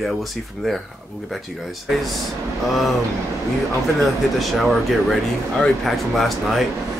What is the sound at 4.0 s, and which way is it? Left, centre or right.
Speech, centre.